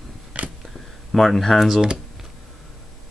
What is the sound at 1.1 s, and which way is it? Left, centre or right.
Speech, centre.